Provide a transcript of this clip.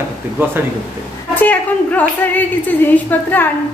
Grocery করতে। আচ্ছা, এখন গ্রসারির কিছু জিনিসপত্র।